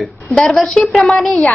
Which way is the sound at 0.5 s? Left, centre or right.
Centre.